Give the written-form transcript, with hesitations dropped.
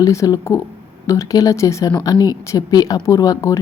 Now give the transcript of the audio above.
పోలీసులకు దొరికేలా చేశాను అని చెప్పి అపూర్వ.